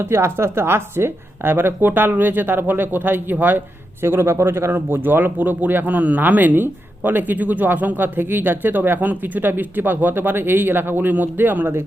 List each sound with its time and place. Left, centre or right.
0.0 s speech: right